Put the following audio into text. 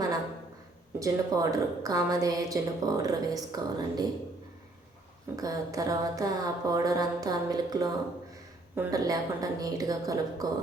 మన జున్ను పౌడర్, కామధేను జున్ను పౌడర్ వేసుకోవాలండి. ఇంకా తర్వాత ఆ పౌడర్ అంతా మిల్క్లో ఉండలు లేకుండా నీట్గా కలుపుకోవాలి.